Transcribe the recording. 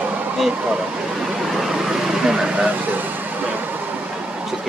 នេះថតនេះណាដើមឈើ។